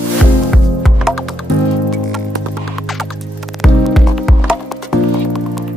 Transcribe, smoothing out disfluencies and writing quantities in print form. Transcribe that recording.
(no speech)